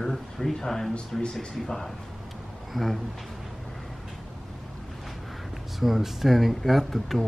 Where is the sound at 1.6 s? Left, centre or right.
Centre.